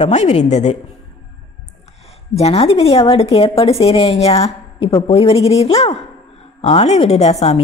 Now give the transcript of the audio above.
விரிந்தது. ஜனாதிபதி அவார்டுக்கு ஏற்பாடு செய்கிறேன் ஐயா, இப்போ போய் வருகிறீர்களா? ஆளை விடுடா சாமி.